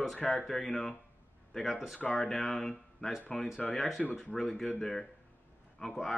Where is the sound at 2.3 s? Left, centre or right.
Centre.